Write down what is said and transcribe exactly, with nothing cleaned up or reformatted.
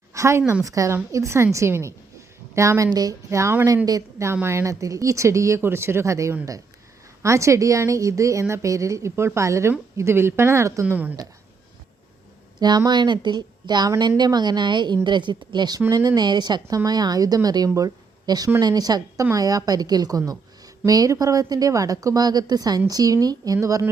Hi, നമസ്കാരം. ഇത് സഞ്ജീവിനി. രാമന്റെ രാവണന്റെ രാമായണത്തിൽ ഈ ചെടിയെക്കുറിച്ചൊരു കഥയുണ്ട്. ആ ചെടിയാണ് ഇത് എന്ന പേരിൽ ഇപ്പോൾ പലരും ഇത് വിൽപ്പന നടത്തുന്നുമുണ്ട്. രാമായണത്തിൽ രാവണന്റെ മകനായ ഇന്ദ്രജിത്ത് ലക്ഷ്മണന് നേരെ ശക്തമായ ആയുധമെറിയുമ്പോൾ ലക്ഷ്മണന് ശക്തമായ പരിക്കേൽക്കുന്നു. മേരുപർവ്വതത്തിന്റെ വടക്കുഭാഗത്ത് സഞ്ജീവനി എന്ന് പറഞ്ഞ.